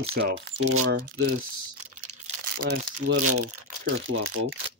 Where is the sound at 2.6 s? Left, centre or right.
Right.